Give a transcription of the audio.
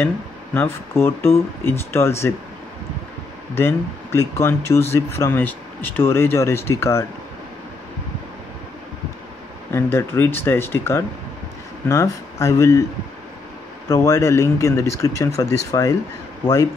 Now go to install zip. Then click on choose zip from storage or SD card, and that reads the SD card. Now I will provide a link in the description for this file, wipe.